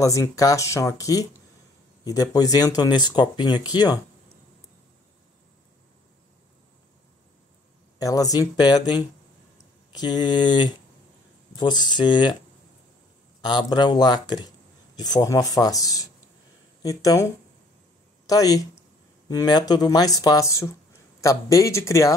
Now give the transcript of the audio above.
Elas encaixam aqui e depois entram nesse copinho aqui, ó. Elas impedem que você abra o lacre de forma fácil. Então, tá aí, um método mais fácil. Acabei de criar.